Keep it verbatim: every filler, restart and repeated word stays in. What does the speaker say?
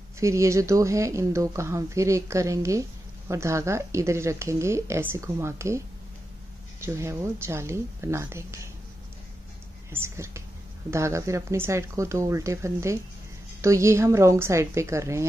फिर ये जो दो है इन दो का हम फिर एक करेंगे और धागा इधर ही रखेंगे, ऐसे घुमा के जो है वो जाली बना देंगे ऐसे करके। धागा फिर अपनी साइड को दो उल्टे फंदे। तो ये हम रॉन्ग साइड पे कर रहे हैं।